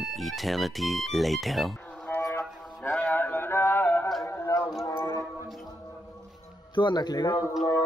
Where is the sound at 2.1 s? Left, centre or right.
Left.